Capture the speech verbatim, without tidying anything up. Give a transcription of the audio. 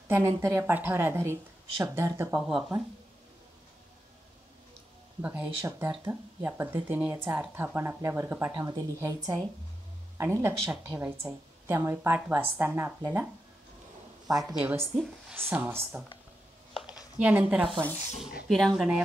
त्यानंतर या पाठावर आधारित शब्दार्थ पाहू आपण. बघा, हे शब्दार्थ या पद्धतीने याचा अर्थ आपण आपल्या वर्गपाठामध्ये लिहायचा आहे आणि लक्षात ठेवायचा आहे. त्यामुळे पाठ वाचताना आपल्याला पाठ व्यवस्थित समजतो. यानंतर आपण वीरांगना या.